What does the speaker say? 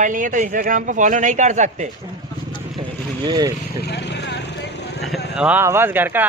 नहीं है तो इंस्टाग्राम पर फॉलो नहीं कर सकते। ये हाँ बस घर का।